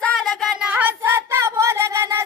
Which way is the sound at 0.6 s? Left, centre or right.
Centre.